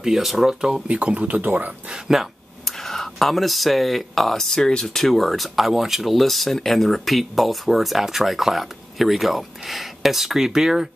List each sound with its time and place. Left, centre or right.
0.0 s speech: centre
0.8 s speech: right
2.1 s speech: centre
2.8 s speech: centre